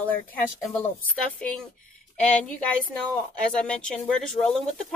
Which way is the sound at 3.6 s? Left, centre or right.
Centre.